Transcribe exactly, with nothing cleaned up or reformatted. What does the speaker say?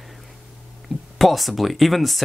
Possibly, even.